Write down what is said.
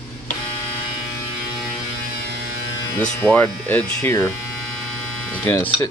This wide edge here is going to sit